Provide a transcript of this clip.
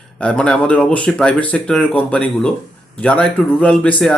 মানে আমাদের অবশ্যই প্রাইভেট সেক্টরের কোম্পানিগুলো যারা একটু রুরাল বেসে।